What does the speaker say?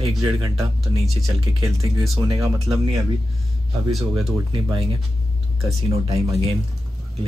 1-1.5 घंटा, तो नीचे चल के खेलते हैं क्योंकि सोने का मतलब नहीं अभी, अभी सो गए तो उठ नहीं पाएंगे। तो casino time again.